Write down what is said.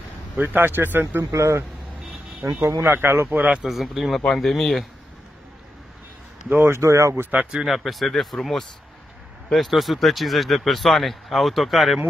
Uitați ce se întâmplă în comuna Calopor astăzi, în plină pandemie. 22 august, acțiunea PSD frumos. Peste 150 de persoane, autocare.